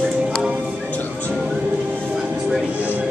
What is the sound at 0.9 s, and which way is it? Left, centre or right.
Music, left.